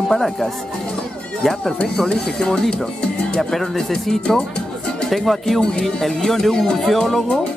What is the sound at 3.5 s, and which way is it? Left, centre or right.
Speech, centre.